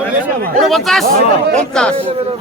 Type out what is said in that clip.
49 50।